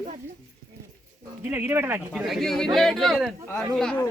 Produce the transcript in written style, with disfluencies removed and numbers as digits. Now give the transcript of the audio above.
గిన్నె పెట్టరా.